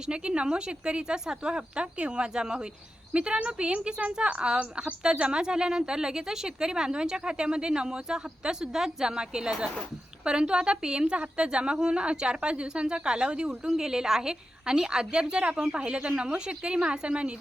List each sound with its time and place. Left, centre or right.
0.1 s a woman's voice: centre